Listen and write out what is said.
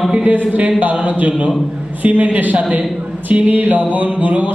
কংক্রিটের স্ট্রেংথ বাড়ানোর জন্য সিমেন্টের সাথে চিনি, লবণ, গুঁড়ো।